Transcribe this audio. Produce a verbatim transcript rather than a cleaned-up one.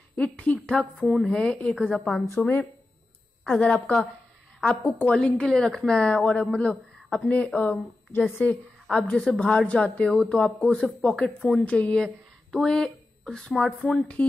ये ठीक ठाक फ़ोन है एक हज़ार पाँच सौ में। अगर आपका आपको कॉलिंग के लिए रखना है और मतलब अपने जैसे आप जैसे बाहर जाते हो तो आपको सिर्फ पॉकेट फ़ोन चाहिए तो ये स्मार्टफोन ठीक।